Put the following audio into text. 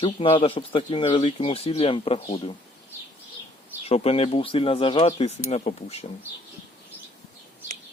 Щуп треба, щоб з таким невеликим усилием проходив. Щоб і не був сильно зажатий, сильно попущений.